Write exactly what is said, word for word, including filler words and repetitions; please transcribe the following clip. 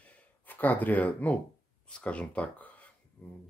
В кадре, ну, скажем так,